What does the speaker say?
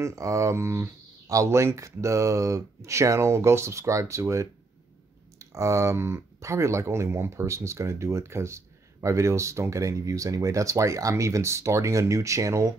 I'll link the channel. Go subscribe to it. Probably like only one person is gonna do it because my videos don't get any views anyway. That's why I'm even starting a new channel.